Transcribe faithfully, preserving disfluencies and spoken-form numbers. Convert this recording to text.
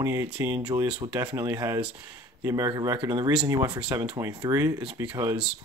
twenty eighteen, Julius will definitely has the American record, and the reason he went for seven twenty-three is because